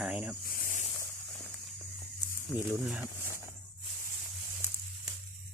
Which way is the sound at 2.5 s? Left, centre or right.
Centre.